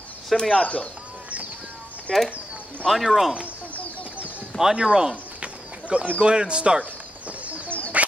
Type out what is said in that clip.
Semeato. Okay? On your own. On your own. You go ahead and start.